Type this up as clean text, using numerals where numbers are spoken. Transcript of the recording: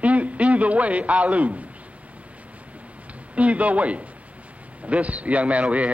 Either way, I lose. Either way. This young man over here.